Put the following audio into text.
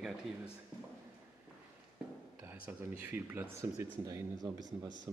Negatives. Da ist also nicht viel Platz zum Sitzen, da hinten ist noch ein bisschen was zum